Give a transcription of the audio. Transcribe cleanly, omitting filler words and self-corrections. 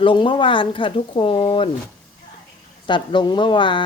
ลงเมื่อวานค่ะทุกคน ตัดลงเมื่อวาน